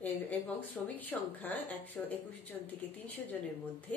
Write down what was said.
এবং শ্রমিক সংখ্যা 121 জন থেকে 300 জনের মধ্যে।